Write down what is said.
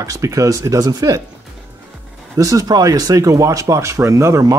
Because it doesn't fit. This is probably a Seiko watch box for another model.